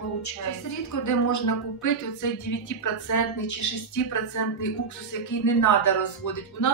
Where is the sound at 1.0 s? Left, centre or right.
Left.